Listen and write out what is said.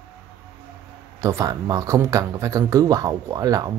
Tội phạm mà không cần phải căn cứ vào hậu quả là ông.